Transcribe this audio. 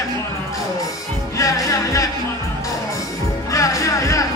Yeah.